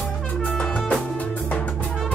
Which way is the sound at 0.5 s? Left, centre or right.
Centre.